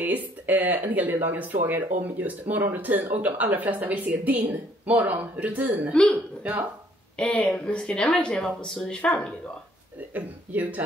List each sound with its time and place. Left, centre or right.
0.0 s speech: right
7.2 s speech: centre
10.1 s speech: right